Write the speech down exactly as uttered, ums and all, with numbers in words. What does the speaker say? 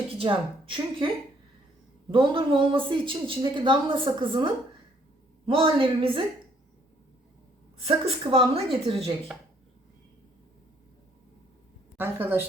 Çekeceğim. Çünkü dondurma olması için içindeki damla sakızının muhallebimizi sakız kıvamına getirecek. Arkadaşlar.